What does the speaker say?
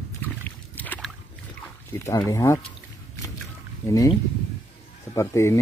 Kita lihat ini seperti ini.